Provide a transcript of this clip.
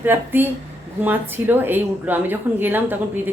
প্রাপ্তি ঘুমাচ্ছিল, এই উঠলো। আমি যখন গেলাম তখন প্রীতি।